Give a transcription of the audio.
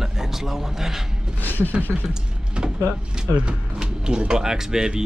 Ensi lauantaina. Turbo XV.